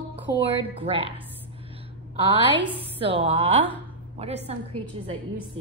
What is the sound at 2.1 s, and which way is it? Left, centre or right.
A woman's voice, centre.